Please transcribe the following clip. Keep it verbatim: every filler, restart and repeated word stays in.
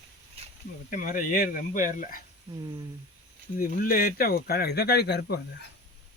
விட்ட மாதிரி ஏறு, ரொம்ப ஏறல. ம். இது உள்ளே ஏற்றா இதைக்காடி கருப்பாக வந்து.